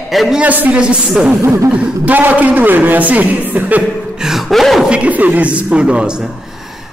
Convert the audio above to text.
É minhas filhas de santo. Doa quem doer, não é assim? Ou fiquem felizes por nós, né?